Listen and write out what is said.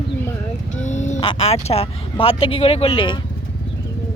আচ্ছা, ভাতটা কি করে করলে?